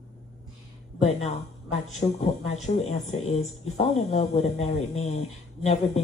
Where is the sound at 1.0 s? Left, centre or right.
Left.